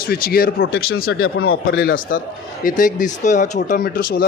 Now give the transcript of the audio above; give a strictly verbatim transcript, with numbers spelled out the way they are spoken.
Switch gear प्रोटेक्शनसाठी आपण वापरलेले असतात. इथे एक दिसतोय हा छोटा मीटर सोलार.